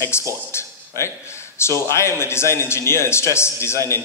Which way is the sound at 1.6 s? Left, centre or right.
Left.